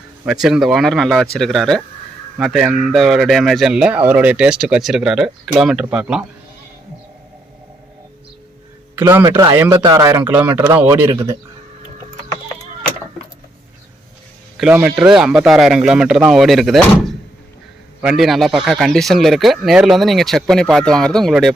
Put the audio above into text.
வச்சுருந்த ஓனர் நல்லா வச்சுருக்கிறாரு. மற்ற எந்த ஒரு டேமேஜும் இல்லை. அவருடைய டேஸ்ட்டுக்கு வச்சுருக்கிறாரு. கிலோமீட்டர் பார்க்கலாம். கிலோமீட்டர் 56,000 கிலோமீட்டர் தான் ஓடி இருக்குது. கிலோமீட்ரு 56,000 கிலோமீட்டர் தான் ஓடி இருக்குது. வண்டி நல்லா பக்கா கண்டிஷனில் இருக்குது. நேரில் வந்து நீங்கள் செக் பண்ணி பார்த்து வாங்குறது உங்களுடைய.